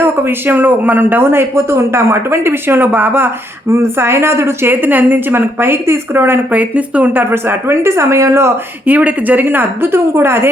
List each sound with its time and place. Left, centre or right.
0.0 s speech: right
6.6 s speech: right
8.9 s a woman's voice: right